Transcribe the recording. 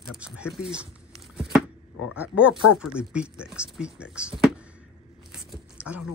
Up some hippies, or more appropriately, beatniks. Beatniks. I don't know.